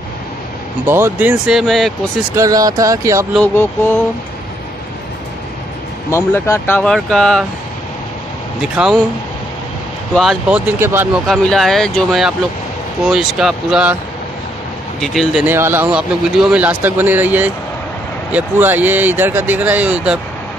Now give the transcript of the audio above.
बहुत दिन से मैं कोशिश कर रहा था कि आप लोगों को ममलका टावर का दिखाऊं, तो आज बहुत दिन के बाद मौका मिला है जो मैं आप लोग को इसका पूरा डिटेल देने वाला हूं। आप लोग वीडियो में लास्ट तक बने रहिए। ये पूरा ये इधर का देख रहे हैं, इधर।